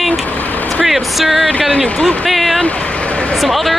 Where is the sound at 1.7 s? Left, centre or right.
Left.